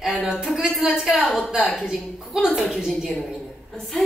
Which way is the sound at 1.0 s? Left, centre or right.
Centre.